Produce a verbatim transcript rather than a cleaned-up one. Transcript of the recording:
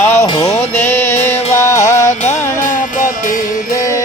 હો દેવા ગણપતિ.